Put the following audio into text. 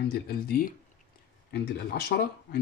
عندي LD، عندي L 10.